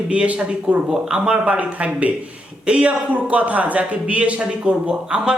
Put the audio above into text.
বিয়ে শাদী করব আমার বাড়ি থাকবে। এই আপুর কথা, যাকে বিয়ে শাদী করব আমার